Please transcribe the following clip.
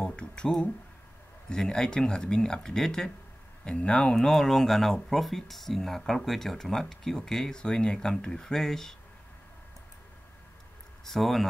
To 2, then item has been updated and now no longer now profits in a calculate automatically. Okay, so when I come to refresh, so now.